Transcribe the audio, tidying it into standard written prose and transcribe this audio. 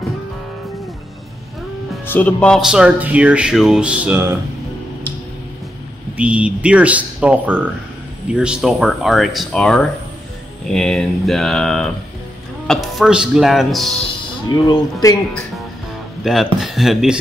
So the box art here shows the Deerstalker RXR, and at first glance you will think that this